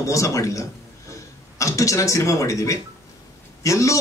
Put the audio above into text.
ಮೋಸ ಮಾಡಿಲ್ಲ, ಅಷ್ಟು ಚೆನ್ನಾಗಿ ಸಿನಿಮಾ ಮಾಡಿದೀವಿ. ಎಲ್ಲೂ.